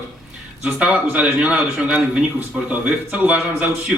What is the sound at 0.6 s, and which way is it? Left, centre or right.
A man's voice, centre.